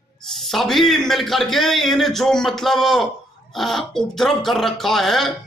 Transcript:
सभी मिलकर के इन्हें जो मतलब उपद्रव कर रखा है।